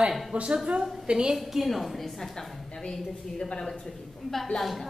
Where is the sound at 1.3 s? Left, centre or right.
Centre.